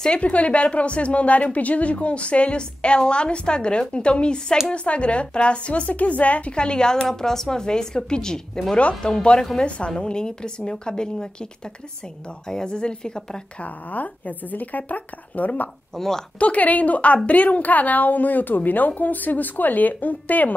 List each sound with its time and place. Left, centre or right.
0.2 s a woman's voice: left
6.5 s a woman's voice: left
8.7 s a woman's voice: left
12.4 s a woman's voice: centre
13.6 s a woman's voice: left
16.0 s a woman's voice: centre
16.3 s a woman's voice: left